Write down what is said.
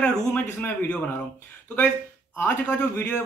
मेरा रूम है जिसमें मैं वीडियो बना रहा हूँ। तो गाइस आज का जो वीडियो है।